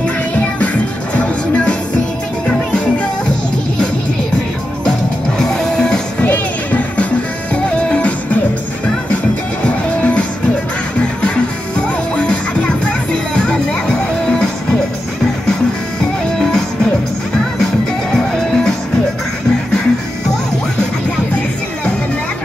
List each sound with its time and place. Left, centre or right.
1.1 s music: centre
5.4 s music: centre
6.2 s music: left
11.2 s music: centre
18.1 s music: centre